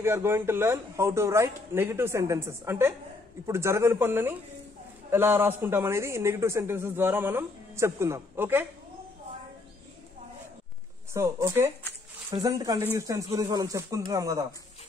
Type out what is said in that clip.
We are going to learn how to write negative sentences. అంటే ఇప్పుడు జరగని పనులని ఎలా రాసుకుంటాం అనేది నెగిటివ్ సెంటెన్సెస్ ద్వారా మనం చెప్పుకుందాం. Okay, so okay, present continuous tense గురించి మనం చెప్పుకుంటున్నాం కదా.